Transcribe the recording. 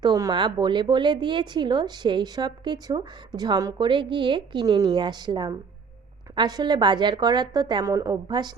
তো মা বলে বলে দিয়েছিল, সেই সব কিছু ঝম করে গিয়ে কিনে নিয়ে আসলাম। আসলে বাজার করার তো তেমন অভ্যাস।